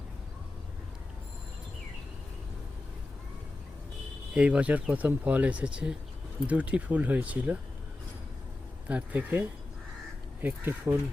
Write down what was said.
এই বছর প্রথম ফল এসেছে, দুটি ফুল হয়েছিল, তার থেকে একটি ফুল।